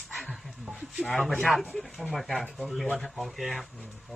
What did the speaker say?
ปลา ธรรมชาติ ธรรมชาติของ ล้วนของแท้ครับ อืม